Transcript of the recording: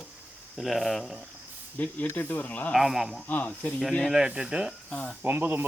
இதில் 8 8 வருங்களா? ஆமாம் ஆமாம். ஆ, சரி. சென்னையில் 8 8 9 9.